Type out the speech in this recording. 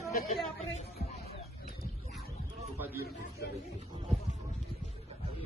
Faut pas dire que je suis avec.